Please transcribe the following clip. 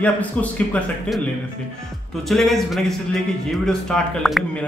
या आप इसको स्किप कर सकते हैं लेने से। तो चलिए गाइस, बिना किसी लेके ये वीडियो स्टार्ट कर लेते हैं। मेरा